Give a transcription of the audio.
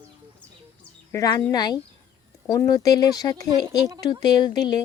রান্নায় অন্য তেলের সাথে একটু তেল দিলে।